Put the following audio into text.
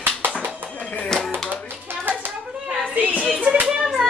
Hey, everybody. The cameras are over there. Say cheese to the camera.